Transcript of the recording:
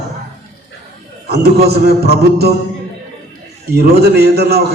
అందుకోసమే ప్రభుత్వం ఈ రోజున ఏదైనా ఒక